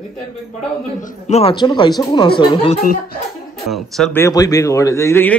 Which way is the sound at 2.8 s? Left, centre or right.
Left.